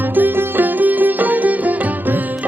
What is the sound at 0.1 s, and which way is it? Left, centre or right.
Music, right.